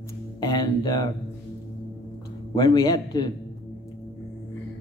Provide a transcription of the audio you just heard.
And when we had to